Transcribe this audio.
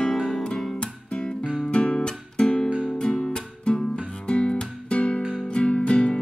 (no speech)